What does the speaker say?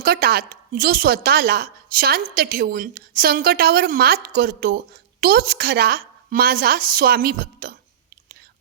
संकटात जो स्वतःला शांत ठेवून संकटावर मात करतो तोच खरा माझा स्वामी भक्त.